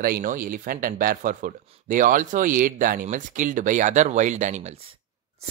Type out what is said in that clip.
Rhino, elephant and bear for food. They also ate the animals killed by other wild animals.